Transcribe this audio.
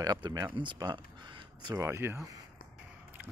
Up the mountains, but it's alright here.